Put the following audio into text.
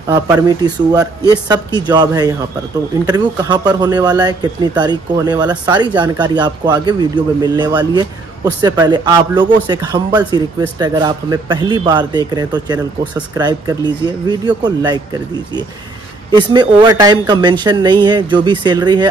Permit issuer, ये सब की जॉब है यहाँ पर। तो इंटरव्यू कहाँ पर होने वाला है, कितनी तारीख को होने वाला, सारी जानकारी आपको आगे वीडियो में मिलने वाली है। उससे पहले आप लोगों से एक हम्बल सी रिक्वेस्ट है, अगर आप हमें पहली बार देख रहे हैं तो चैनल को सब्सक्राइब कर लीजिए, वीडियो को लाइक कर दीजिए। इसमें ओवर टाइम का मेंशन नहीं है, जो भी सैलरी है।